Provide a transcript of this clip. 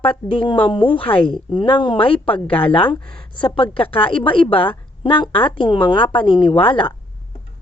Dapat ding mamuhay ng may paggalang sa pagkakaiba-iba ng ating mga paniniwala.